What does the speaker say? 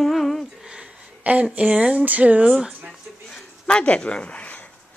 And into my bedroom.